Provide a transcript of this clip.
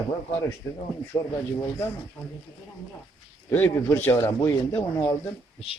Karıştırdı, onun çorbacı oldu ama. Büyük bir fırça var bu yerinde onu aldım.